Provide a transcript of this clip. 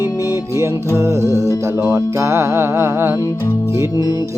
มีเพียงเธอตลอดกาลคิด